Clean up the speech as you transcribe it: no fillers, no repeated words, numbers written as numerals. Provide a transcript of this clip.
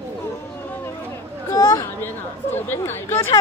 哥，哪边啊？左边哪一边？哥。